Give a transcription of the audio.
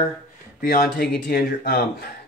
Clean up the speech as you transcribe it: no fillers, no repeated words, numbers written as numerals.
Beyond Tangy Tangerine.